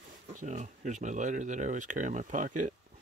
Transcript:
So here's my lighter that I always carry in my pocket.